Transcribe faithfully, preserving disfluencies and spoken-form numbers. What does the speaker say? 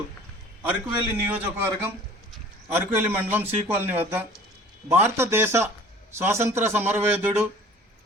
అరకువ్యాలీ నియోజకవర్గం, అరకువ్యాలీ మండలం, C colony వద్ద భారతదేశ స్వాతంత్ర సమరయోధుడు.